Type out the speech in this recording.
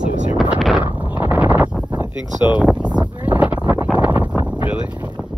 That was here before. I think so. Really?